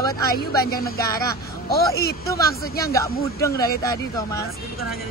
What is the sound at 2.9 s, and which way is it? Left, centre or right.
Speech, centre.